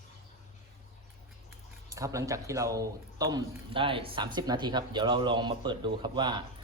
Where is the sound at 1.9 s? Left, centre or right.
Centre.